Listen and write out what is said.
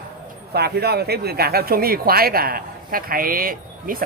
ฝากพี่น้องกันที่บึงกาฬครับช่วงนี้ควายกะถ้าใครมี